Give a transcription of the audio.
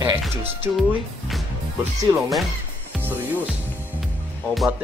Ecus cuy. Bersih loh men, serius. Obatnya.